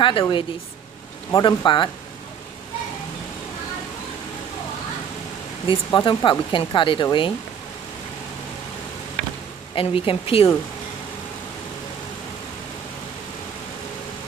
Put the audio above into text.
Cut away this bottom part. This bottom part we can cut it away, and we can peel.